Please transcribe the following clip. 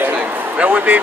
There will be.